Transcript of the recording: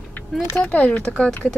Ну, это опять же вот такая вот какая-то.